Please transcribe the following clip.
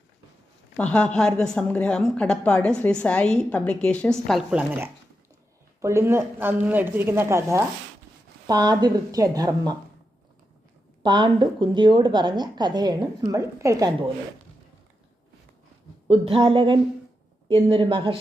മഹാഭാരത സംഗ്രഹം, കടപ്പാട് ശ്രീ സായി പബ്ലിക്കേഷൻസ്, പാൽക്കുളങ്ങര. അപ്പോൾ ഇന്ന് അന്ന് എടുത്തിരിക്കുന്ന കഥ പാതിവൃത്യധർമ്മം. പാണ്ഡു കുന്തിയോട് പറഞ്ഞ കഥയാണ് നമ്മൾ കേൾക്കാൻ പോകുന്നത്. ഉദ്ദാലകൻ എന്നൊരു മഹർഷി.